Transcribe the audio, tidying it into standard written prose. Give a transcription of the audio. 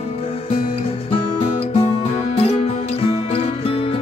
(no speech)